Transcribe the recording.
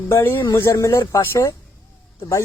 বাড়ি মুজার মিলের পাশে। তো ভাই।